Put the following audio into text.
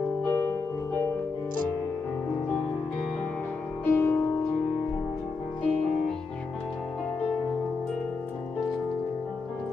(no speech)